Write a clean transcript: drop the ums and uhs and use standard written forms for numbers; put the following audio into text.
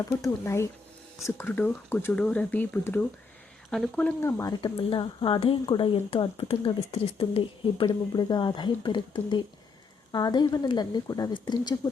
ఉన్నాయి. శుక్రుడు, కుజుడు, రవి, బుధుడు అనుకూలంగా మారటం వల్ల ఆదాయం కూడా ఎంతో అద్భుతంగా విస్తరిస్తుంది. ఇబ్బడి ముబ్బడిగా ఆదాయం పెరుగుతుంది. ఆదాయ వనరులన్నీ కూడా విస్తరించబోతున్నాయి.